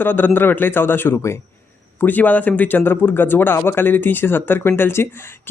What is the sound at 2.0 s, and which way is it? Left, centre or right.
Speech, left.